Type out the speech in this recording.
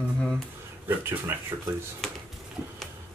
Rip 2 from extra, please.